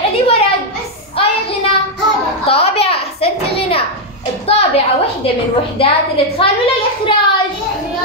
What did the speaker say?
لي ورق. يا غنى. طابعة. أحسنتي غنى. الطابعة وحدة من وحدات الإدخال ولا الإخراج؟